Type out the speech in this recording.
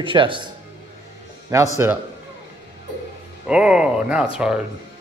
Chest. Now sit up. Oh, now it's hard.